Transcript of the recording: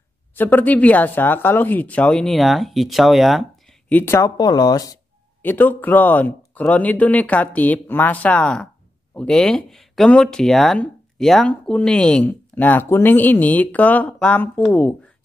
Seperti biasa kalau hijau ini ya, hijau ya, hijau polos itu ground. Ground itu negatif massa. Oke. Kemudian yang kuning. Nah, kuning ini ke lampu.